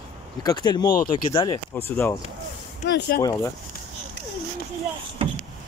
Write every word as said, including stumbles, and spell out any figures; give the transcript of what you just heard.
И коктейль Молотова кидали вот сюда вот. Ну и все. Понял, да?